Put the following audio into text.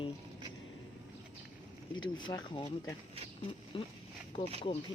ไปดูฟักหอมกัน กลมๆพี่